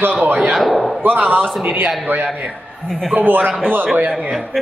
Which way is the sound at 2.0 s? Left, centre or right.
Right.